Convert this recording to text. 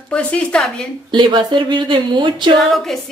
Pues sí, está bien. Le va a servir de mucho. Claro que sí.